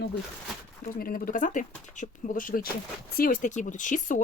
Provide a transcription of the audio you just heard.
Нових. Розміри не буду казати, щоб було швидше. Ці ось такі будуть 600.